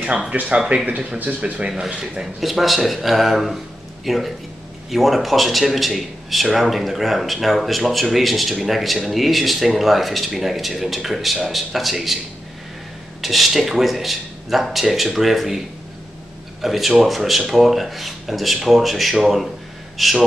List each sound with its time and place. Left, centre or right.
0.3 s speech: right
1.7 s speech: centre
2.4 s a man's voice: centre
13.2 s a man's voice: centre
16.6 s a man's voice: centre